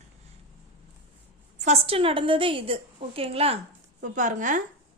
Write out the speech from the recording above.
First நடந்தது இது. ஓகேங்களா? இப்போ பாருங்கள்.